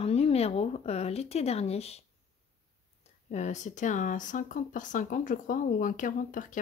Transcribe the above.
Un numéro l'été dernier. C'était un 50 par 50 je crois, ou un 40 par 40.